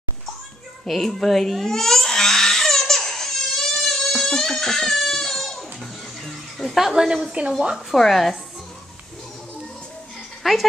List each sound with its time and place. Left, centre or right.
0.8 s a sound: centre
4.1 s crying: centre
5.8 s music: centre
7.4 s a woman's voice: right
8.0 s speech: centre
10.4 s speech: centre